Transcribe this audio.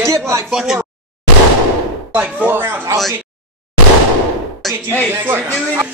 Skip like four rounds. I'll get you the next round.